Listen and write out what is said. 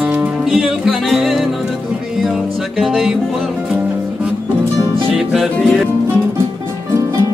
Y el canela de tu piel se queda igual. Si perdí.